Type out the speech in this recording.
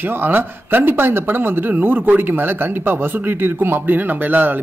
ஆனால் கண்டிப்பாக இந்த படம் வந்துட்டு 100 கோடிக்கு மேலே கண்டிப்பாக வசூலிட்டு இருக்கும் அப்படின்னு நம்ம எல்லாராலுமே.